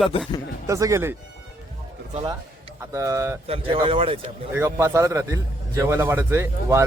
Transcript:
तसं गेले. तर चला आता. चल, जेवायला वाढायचे आपल्याला. हे गप्पा चालत राहतील. जेवायला वाढायचंय.